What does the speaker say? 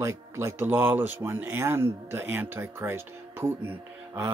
Like the lawless one and the Antichrist, Putin.